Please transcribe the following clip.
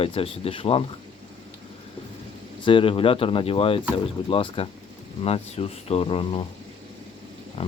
Сюди шланг. Цей регулятор надівається, ось, будь ласка, на цю сторону.